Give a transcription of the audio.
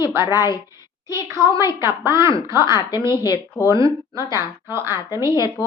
พอะไร ที่เขาไม่กลับบ้าน เขาอาจจะมีเหตุผลเนาะจ้ะ เขาอาจจะมีเหตุผ